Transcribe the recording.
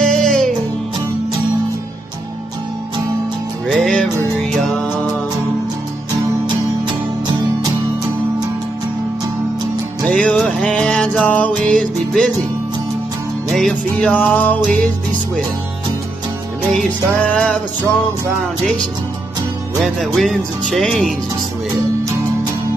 Forever young. May your hands always be busy. May your feet always be swift. And may you have a strong foundation when the winds of change are swift.